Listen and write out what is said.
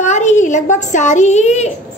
लगभग सारी ही।